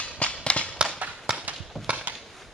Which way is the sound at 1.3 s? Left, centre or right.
Centre.